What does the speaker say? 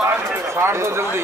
60 दो जल्दी।